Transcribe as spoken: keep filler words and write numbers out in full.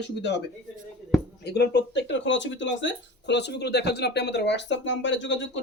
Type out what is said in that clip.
সুবিধা হবে। এগুলোর প্রত্যেকটার খোলা ছবি তোলা আছে। খোলা ছবিগুলো দেখার জন্য আপনি আমাদের হোয়াটসঅ্যাপ নাম্বারে যোগাযোগ করবেন।